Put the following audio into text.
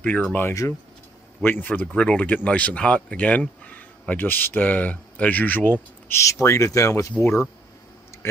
Beer, mind you. Waiting for the griddle to get nice and hot again. I just, as usual, sprayed it down with water.